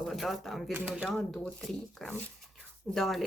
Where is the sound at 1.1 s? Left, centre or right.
Centre.